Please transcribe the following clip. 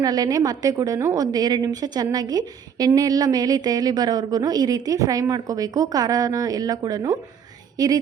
ಅಲ್ಲೇ ಮತ್ತೆ ಕೂಡ ಒಂದು 2 ನಿಮಿಷ ಚೆನ್ನಾಗಿ ಎಣ್ಣೆ ಎಲ್ಲ ಮೇಲೆ ತೇಲಿ ಬರೋವರೆಗೂ ಈ ರೀತಿ ಫ್ರೈ ಮಾಡ್ಕೋಬೇಕು. ಖಾರನ ಎಲ್ಲ ಕೂಡ ಈ ರೀತಿ.